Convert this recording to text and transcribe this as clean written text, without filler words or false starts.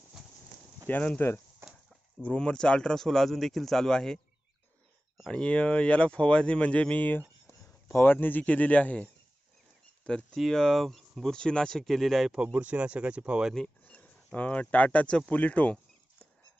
त्यानंतर ग्रोमरचं अल्ट्रासोल अजून देखील चालू आहे. आणि याला फवारणी म्हणजे मी फवारणी जी केलेली आहे तर ती बुरशीनाशक केलेली आहे. बुरशीनाशकाची फवारणी टाटाचं पुलिटो.